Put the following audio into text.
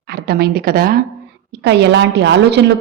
అర్థమైంది కదా? ఇక ఎలాంటి ఆలోచనలు